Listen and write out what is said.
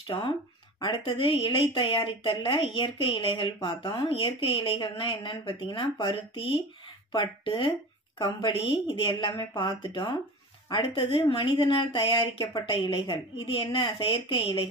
அடுத்தது இலை தயாரித்தல்ல இயற்கை இலைகள் பார்த்தோம். இயற்கை இலைகள்னால் என்னன்னு பார்த்தீங்கன்னா பருத்தி, பட்டு, கம்பளி, இது எல்லாமே பார்த்துட்டோம். அடுத்தது மனிதனால் தயாரிக்கப்பட்ட இலைகள். இது என்ன? செயற்கை இலைகள்.